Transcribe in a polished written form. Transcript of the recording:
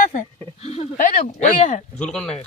আছে। এই তো ওই है। ঝোল কোন নাই।